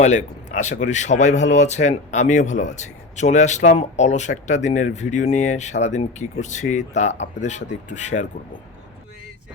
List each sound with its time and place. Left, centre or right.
0.0 s speech: left